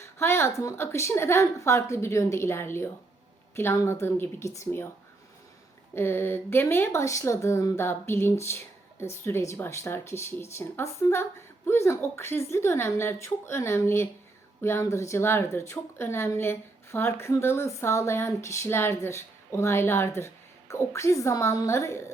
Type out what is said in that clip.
Hayatımın akışı neden farklı bir yönde ilerliyor? Planladığım gibi gitmiyor. Demeye başladığında bilinç süreci başlar kişi için. Aslında bu yüzden o krizli dönemler çok önemli uyandırıcılardır. Çok önemli farkındalığı sağlayan kişilerdir, olaylardır. O kriz zamanları.